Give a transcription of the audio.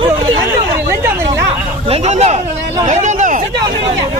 லஞ்சம் வாங்குறீங்களா? லஞ்சம் தான், லஞ்சம் தான். லஞ்சம் வாங்குறீங்க.